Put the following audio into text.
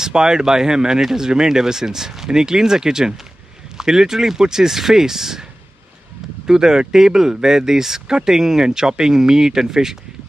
Inspired by him, and it has remained ever since. When he cleans the kitchen, he literally puts his face to the table where he's cutting and chopping meat and fish.